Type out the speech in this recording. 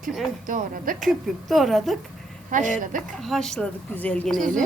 Küp küp doğradık. Küp küp doğradık. Haşladık. Haşladık güzel yine. Tuzu.